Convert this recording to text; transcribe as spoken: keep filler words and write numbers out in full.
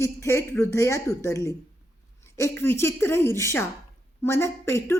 ती थेट हृदयात उतरली. एक विचित्र ईर्ष्या मनात पेटू.